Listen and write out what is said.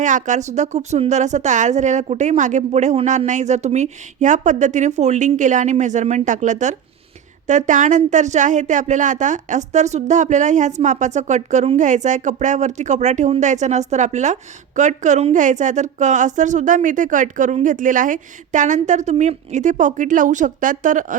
आकारसुद्धा खूप सुंदर असं तयार झालेला, कुठेही मागे पुढे होणार नाही जर तुम्ही ह्या पद्धतीने फोल्डिंग केलं आणि मेजरमेंट टाकलं तर. तर त्यानंतर जे आहे ते आपल्याला आता अस्तरसुद्धा आपल्याला ह्याच मापाचं कट करून घ्यायचं आहे. कपड्यावरती कपडा ठेवून द्यायचा नसतर आपल्याला कट करून घ्यायचा आहे. तर अस्तरसुद्धा मी इथे कट करून घेतलेला आहे. त्यानंतर तुम्ही इथे पॉकेट लावू शकता. तर